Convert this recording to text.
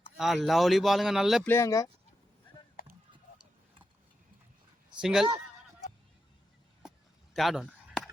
Lovely பாலுங்க, நல்ல பிளேங்க. Single. Third one.